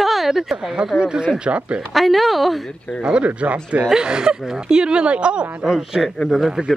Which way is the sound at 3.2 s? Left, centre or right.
Right.